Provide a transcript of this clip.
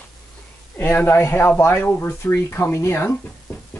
And I have I over 3 coming in.